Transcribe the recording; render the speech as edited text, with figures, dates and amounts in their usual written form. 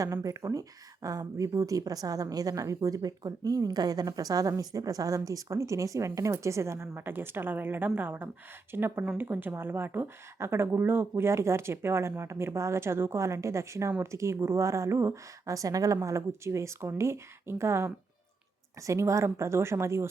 దండం పెట్టుకొని విభూతి ప్రసాదం ఏదన్నా విభూతి పెట్టుకొని, ఇంకా ఏదన్నా ప్రసాదం ఇస్తే ప్రసాదం తీసుకొని తినేసి వెంటనే వచ్చేసేదాన్ని అనమాట. జస్ట్ అలా వెళ్ళడం రావడం చిన్నప్పటి నుండి కొంచెం అలవాటు. అక్కడ గుళ్ళో పూజారి గారు చెప్పేవాళ్ళు అనమాట, మీరు బాగా చదువుకోవాలంటే దక్షిణామూర్తికి గురువారాలు శనగల మాల గుచ్చి వేసుకోండి, ఇంకా శనివారం ప్రదోషం అది.